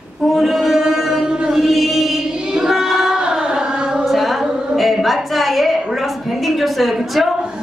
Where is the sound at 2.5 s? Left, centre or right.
Centre.